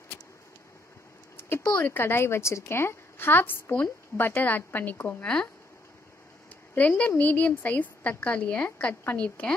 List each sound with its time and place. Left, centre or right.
2.0 s a woman's voice: left
5.2 s speech: centre
6.7 s a woman's voice: left